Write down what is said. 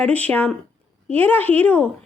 Shyam. ఏరా hero,